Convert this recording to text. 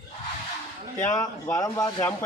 ત્યાં વારંવાર ગ્રામ.